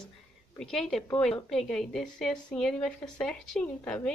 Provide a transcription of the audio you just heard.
Porque aí depois, eu pegar e descer assim, ele vai ficar certinho, tá vendo?